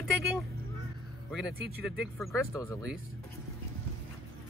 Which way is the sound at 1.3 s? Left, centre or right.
Centre.